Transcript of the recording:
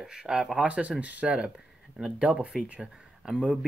I have a Hostas and Setup and a double feature. A movie.